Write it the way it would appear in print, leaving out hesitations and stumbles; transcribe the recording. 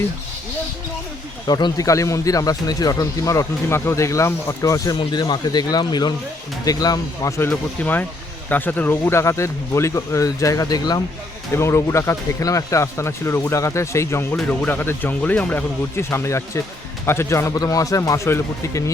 রটন্তী কালী মন্দির আমরা শুনেছি, রটন্তী মা, রটন্তী মাকেও দেখলাম, অট্টহাসের মন্দিরে মাকে দেখলাম, মিলন দেখলাম মা শৈলপুত্রী মায়ের। তার সাথে রঘু ডাকাতের বলি জায়গা দেখলাম এবং রঘু ডাকাত এখানেও একটা আস্তানা ছিল রঘু ডাকাতের, সেই জঙ্গলে, রঘু ডাকাতের জঙ্গলেই আমরা এখন ঘুরছি। সামনে যাচ্ছে আচার্য অনব্রত মহাশয় মা শৈলপুত্রীকে নিয়ে।